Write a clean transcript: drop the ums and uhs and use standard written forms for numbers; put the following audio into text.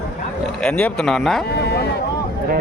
ఏం చెప్తున్నావు అన్న?